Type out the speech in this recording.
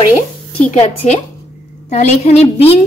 ঠিক আছে, তাহলে এখানে বিন।